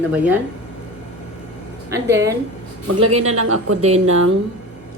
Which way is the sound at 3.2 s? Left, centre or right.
Right.